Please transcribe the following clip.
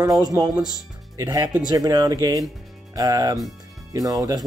Of those moments. It happens every now and again. You know, that's